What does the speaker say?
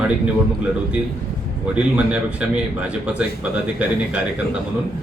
महाडिक निवडणूक लढवतील. वडील म्हणण्यापेक्षा मी भाजपचा एक पदाधिकारी आणि कार्यकर्ता म्हणून.